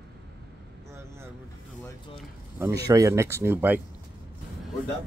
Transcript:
Let me show you Nick's new bike. Where'd that